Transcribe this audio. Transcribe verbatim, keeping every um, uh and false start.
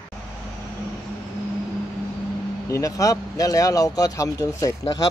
นี่นะครับและแล้วเราก็ทำจนเสร็จนะครับ